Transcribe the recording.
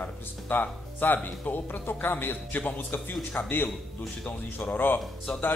Pra escutar, sabe? Ou pra tocar mesmo. Tipo a música Fio de Cabelo, do Chitãozinho Xororó. Só dá.